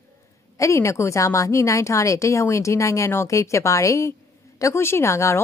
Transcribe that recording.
အဲ့ဒီနှစ်ခုကြားမှာညှိနှိုင်းထားတဲ့တရားဝင်ဒီနိုင်ငံတော်ဂိတ်ဖြစ်ပါတယ်။တခုရှိတာကတော့